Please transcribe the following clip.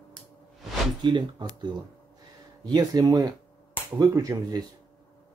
Отпустили, остыло. Если мы выключим здесь.